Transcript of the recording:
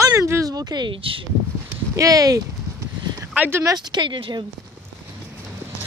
Uninvisible cage. Yay. I domesticated him.